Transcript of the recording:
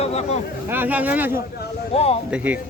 দেখি।